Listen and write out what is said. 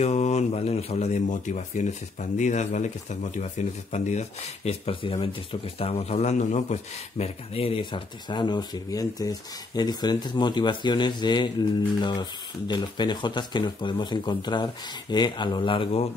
¿Vale? Nos habla de motivaciones expandidas, ¿vale? Que estas motivaciones expandidas es precisamente esto que estábamos hablando, ¿no? Pues mercaderes, artesanos, sirvientes, diferentes motivaciones de los PNJs que nos podemos encontrar a lo largo.